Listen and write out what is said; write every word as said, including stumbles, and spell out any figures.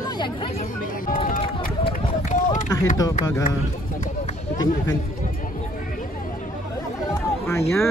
Ah, ito pag uh, event. Ayan.